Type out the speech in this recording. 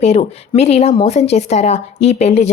పేరు. మీరు ఇలా మోసం చేస్తారా? ఈ పెళ్లి